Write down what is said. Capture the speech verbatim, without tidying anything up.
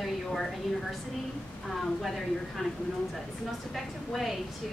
You're a university, um, whether you're Konica Minolta, it's the most effective way to